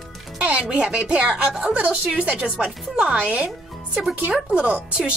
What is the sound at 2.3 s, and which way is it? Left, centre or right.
Speech, right.